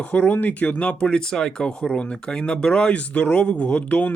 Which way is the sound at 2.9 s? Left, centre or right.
Left.